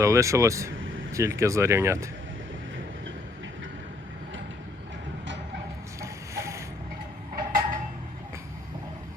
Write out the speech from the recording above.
Залишилось тільки зарівняти.